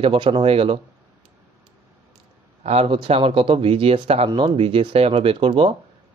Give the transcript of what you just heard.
বসানো হয়ে গেল। আর হচ্ছে আমার কত? ভিজিএসটা আননোন, ভিজিএসটাই আমরা বের করব।